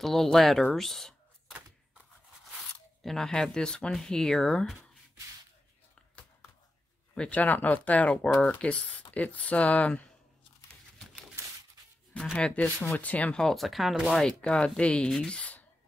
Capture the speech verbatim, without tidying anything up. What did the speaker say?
The little letters. Then I have this one here, which I don't know if that'll work. It's, it's, um, I have this one with Tim Holtz. I kind of like uh, these.